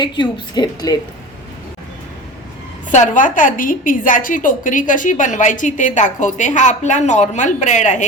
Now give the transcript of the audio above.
Cubes घेतलेत. सर्वात आधी पिझ्झाची टोकरी कशी बनवायची ते दाखवते. हा आपला नॉर्मल ब्रेड आहे.